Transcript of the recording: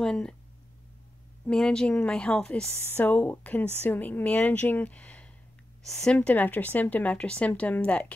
When managing my health is so consuming, managing symptom after symptom after symptom that